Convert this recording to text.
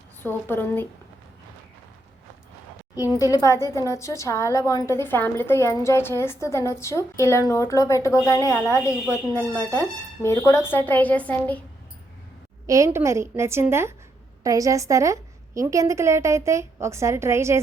Super ఉంది. ఇంటిల్లి పాది తినొచ్చు, చాలా బాగుంటుంది. ఫ్యామిలీతో ఎంజాయ్ చేస్తూ తినొచ్చు. ఇలా నోట్లో పెట్టుకోగానే అలా దిగిపోతుంది అనమాట. మీరు కూడా ఒకసారి ట్రై చేసేయండి. ఏంటి మరి నచ్చిందా? ట్రై చేస్తారా? ఇంకెందుకు లేట్ అయితే ఒకసారి ట్రై చేసి.